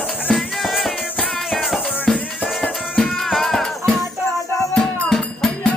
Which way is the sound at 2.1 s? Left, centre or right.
Centre.